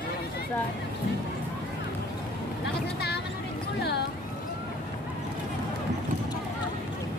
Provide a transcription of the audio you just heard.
Lakas na tama ng Red Bull, ah.